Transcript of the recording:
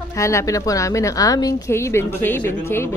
Hanapin na po namin ang aming cabin, cabin, cabin.